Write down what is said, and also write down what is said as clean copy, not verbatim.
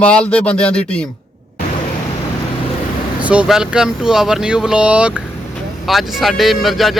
کمال دے بندیاں دی team. So welcome to our new vlog. اج ساڈے مرزا۔